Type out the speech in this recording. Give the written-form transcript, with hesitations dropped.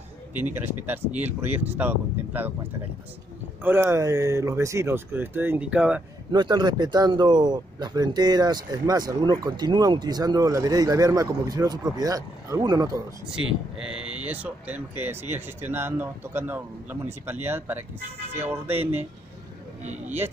Tiene que respetarse y el proyecto estaba contemplado con esta calle más. Ahora los vecinos que usted indicaba no están respetando las fronteras, es más, algunos continúan utilizando la vereda y la berma como que fuera su propiedad, algunos, no todos. Sí, y eso tenemos que seguir gestionando, tocando la municipalidad para que se ordene. Y este